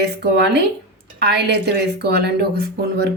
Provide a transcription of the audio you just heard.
వేసుకోవాలి. ఆయిల్ అయితే వేసుకోవాలండి ఒక స్పూన్ వరకు.